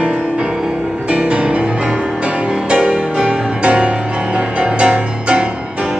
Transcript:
(no speech)